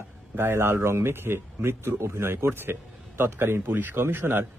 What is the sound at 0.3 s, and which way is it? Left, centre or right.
A man's voice, right.